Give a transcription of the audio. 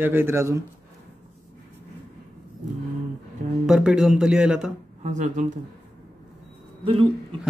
या काहीतरी अजून. परफेक्ट जमतं लिहायला आता? हां सर, जमतं.